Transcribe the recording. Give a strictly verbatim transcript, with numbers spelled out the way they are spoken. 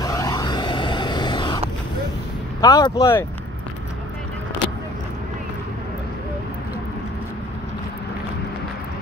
Power play.